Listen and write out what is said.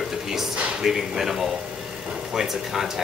The piece, leaving minimal points of contact.